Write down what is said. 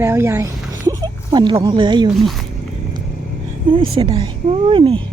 แล้วยาย มันหลงเหลืออยู่นี่ เฮ้ยเสียดายอุ้ยนี่